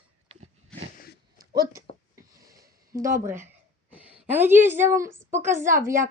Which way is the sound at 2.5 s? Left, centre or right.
Centre.